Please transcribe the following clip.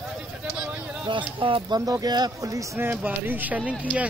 रास्ता बंद हो गया है, पुलिस ने भारी शेलिंग की है।